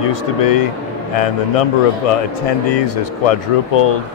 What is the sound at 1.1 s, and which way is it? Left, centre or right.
A man's voice, left.